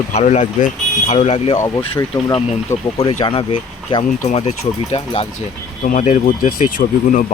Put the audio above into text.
ভালো লাগবে। ভালো লাগলে অবশ্যই তোমরা মন্তব্য করে জানাবে কেমন তোমাদের ছবিটা লাগছে। তোমাদের উদ্দেশ্যে ছবিগুলো।